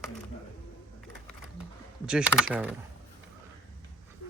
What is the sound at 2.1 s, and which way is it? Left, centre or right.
Speech, centre.